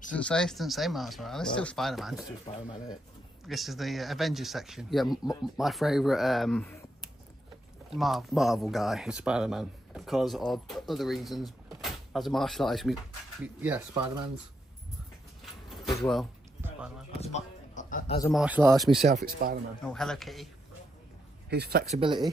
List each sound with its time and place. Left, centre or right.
0.1 s speech: centre
2.1 s speech: centre
3.4 s speech: centre
16.0 s a sound: centre
17.2 s a sound: left
18.3 s speech: centre
19.0 s speech: right
19.8 s speech: centre
21.5 s speech: right